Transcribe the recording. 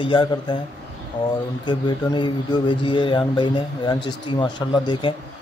तैयार करते हैं और उनके बेटों ने ये वीडियो भेजी है, रेहान भाई ने, रेहान चिश्ती माशाअल्लाह देखें।